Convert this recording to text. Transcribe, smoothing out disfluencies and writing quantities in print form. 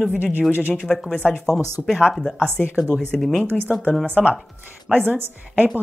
No vídeo de hoje a gente vai conversar de forma super rápida acerca do recebimento instantâneo na SumUp. Mas antes, é importante